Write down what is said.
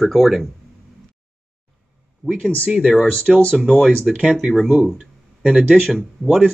Recording. We can see there are still some noise that can't be removed. In addition, what if